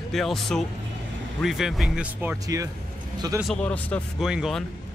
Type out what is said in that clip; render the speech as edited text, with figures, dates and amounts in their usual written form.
They're also revamping this part here. So there's a lot of stuff going on.